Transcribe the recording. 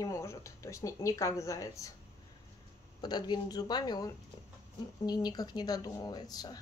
Не может. То есть не как заяц. Пододвинуть зубами он никак не додумывается.